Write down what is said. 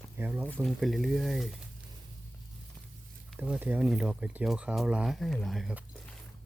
เดี๋ยวเลาะเบิ่งไปเรื่อยๆ แต่ว่าแถวนี้ดอกกระเจียวขาวหลายหลายครับ